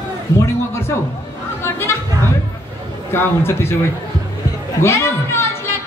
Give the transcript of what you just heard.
Morning walk गर्छौ? गर्दैन। कहाँ हुन्छ त्यसो भए? गर्नु।